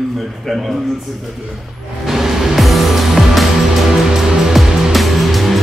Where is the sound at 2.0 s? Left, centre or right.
Centre.